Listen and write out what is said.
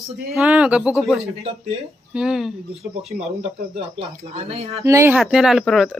हा, गब्बू गब्बू. उठतात ते. दुसरे पक्षी मारून टाकतात जर आपला हात लागला. नाही, हात नाही लावला परवडत.